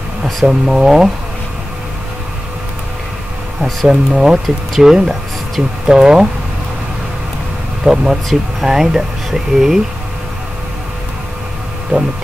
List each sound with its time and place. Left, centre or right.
0.2 s speech: centre
3.8 s speech: centre
7.8 s speech: centre
11.9 s hum: right